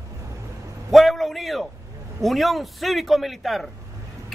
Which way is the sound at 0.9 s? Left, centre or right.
Centre.